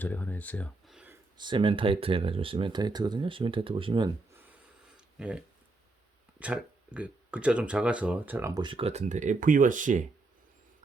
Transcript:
자리가 하나 있어요. Cementite 해가지고 cementite거든요. Cementite 보시면 예, 잘 글자 좀 작아서 잘 안 보실 것 같은데 FE와 C.